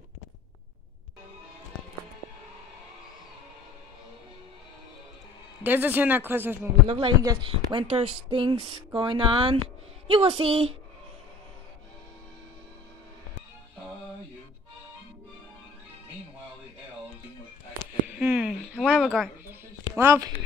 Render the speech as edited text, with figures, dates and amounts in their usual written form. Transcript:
This isn't a Christmas movie. Look like just winter things going on. You will see. Meanwhile, the elves with activity. Where are we going? Well,